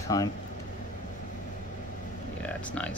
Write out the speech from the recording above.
Time. Yeah, it's nice.